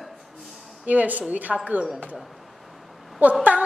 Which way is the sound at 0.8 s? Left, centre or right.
Right.